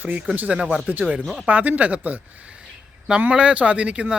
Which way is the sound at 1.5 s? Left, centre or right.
Right.